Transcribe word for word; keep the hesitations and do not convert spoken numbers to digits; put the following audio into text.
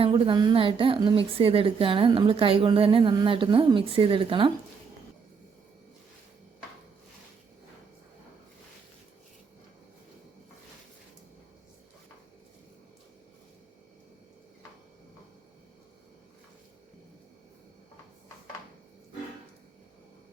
കൂടി നന്നായിട്ട് ഒന്ന് മിക്സ് ചെയ്തെടുക്കുകയാണ്. നമ്മൾ കൈ കൊണ്ട് തന്നെ നന്നായിട്ടൊന്ന് മിക്സ് ചെയ്തെടുക്കണം.